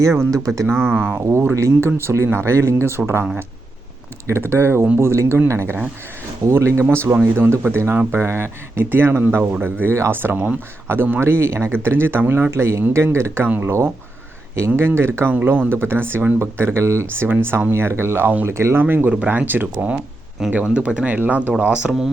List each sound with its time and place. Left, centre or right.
0.0 s speech: right
0.3 s speech: right
0.7 s speech: right
1.5 s speech: right
2.0 s speech: right
4.3 s speech: right
6.9 s speech: right
12.5 s speech: right
15.3 s speech: right
18.8 s speech: right
19.1 s speech: right
21.6 s speech: centre